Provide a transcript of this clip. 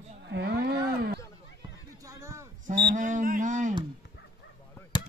Oh. 7-9.